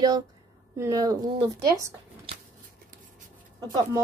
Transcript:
Love disc. I've got more.